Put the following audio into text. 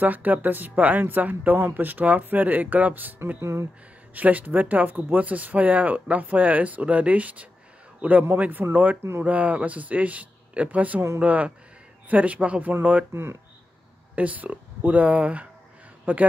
Gesagt gehabt, dass ich bei allen Sachen dauernd bestraft werde, egal ob es mit einem schlechten Wetter auf Geburtstagsfeier, Nachfeier ist oder nicht. Oder Mobbing von Leuten oder was weiß ich, Erpressung oder Fertigmachen von Leuten ist oder.